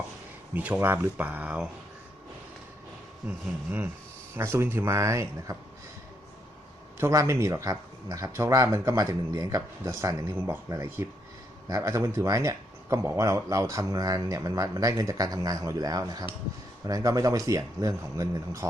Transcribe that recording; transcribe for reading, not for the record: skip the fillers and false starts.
มีโชคลาภหรือเปล่า อัศวินถือไม้นะครับ โชคลาภไม่มีหรอกครับนะครับ โชคลาภมันก็มาจากหนึ่งเหรียญกับ The Sun อย่างที่ผมบอกหลายๆคลิป นะครับอัศวินถือไม้เนี่ยก็บอกว่าเราทำงานเนี่ยมันได้เงินจากการทำงานของเราอยู่แล้วนะครับ เพราะฉะนั้นก็ไม่ต้องไปเสี่ยงเรื่องของเงินเงินทองทอง